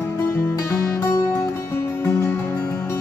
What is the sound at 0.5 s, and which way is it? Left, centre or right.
Music, left.